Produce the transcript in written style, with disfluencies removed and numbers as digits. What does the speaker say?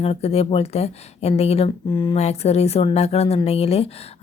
നിങ്ങൾക്ക് ഇതേപോലത്തെ എന്തെങ്കിലും ആക്സസറീസ് ഉണ്ടാക്കണമെന്നുണ്ടെങ്കിൽ.